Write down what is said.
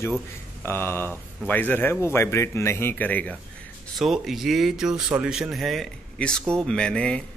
जो वाइज़र है वो वाइब्रेट नहीं करेगा। सो ये जो सॉल्यूशन है इसको मैंने